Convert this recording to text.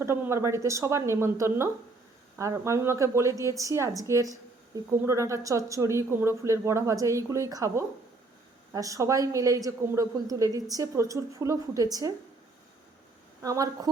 ছোটো মামার বাড়িতে সবার নেমন্তন্ন। আর মামিমাকে বলে দিয়েছি আজকের এই কুমড়ো ডাঁটার চচ্চড়ি, কুমড়ো ফুলের বড়া ভাজা এইগুলোই খাবো। আর সবাই মিলে এই যে কুমড়ো ফুল তুলে দিচ্ছে, প্রচুর ফুলও ফুটেছে। আমার খুব।